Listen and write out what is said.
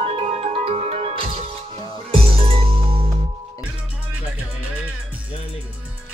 Young nigga.